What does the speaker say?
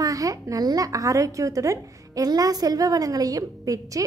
நல்ல ஆரோக்கியத்துடன் எல்லா செல்வ வளங்களையும் பெற்று.